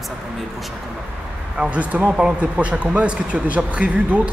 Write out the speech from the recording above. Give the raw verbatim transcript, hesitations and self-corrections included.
Ça pour mes prochains combats. Alors justement, en parlant de tes prochains combats, est-ce que tu as déjà prévu d'autres?